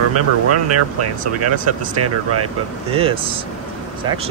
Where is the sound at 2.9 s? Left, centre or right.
Centre.